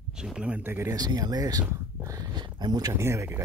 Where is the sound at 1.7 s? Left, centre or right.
Right.